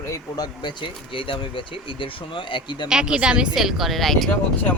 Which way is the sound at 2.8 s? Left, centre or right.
Centre.